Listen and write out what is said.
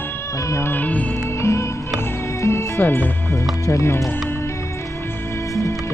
Panjang. Select channel.